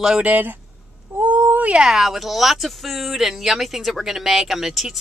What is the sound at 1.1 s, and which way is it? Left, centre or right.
Speech, right.